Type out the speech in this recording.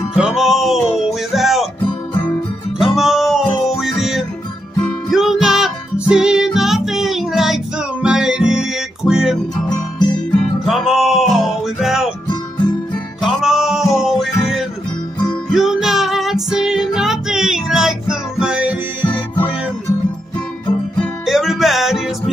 Come on without, come on within. You'll not see nothing like the mighty Quinn. Come on without, come on within. You'll not see nothing like the mighty Quinn. Everybody's